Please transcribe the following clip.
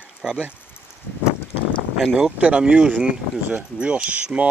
Probably. And the hook that I'm using is a real small.